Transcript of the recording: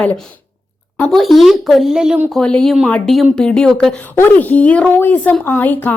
അപ്പോൾ ഈ കൊല്ലലും കൊലയും അടിയും പിടിയും ഒക്കെ ഒരു ഹീറോയിസം ആയി.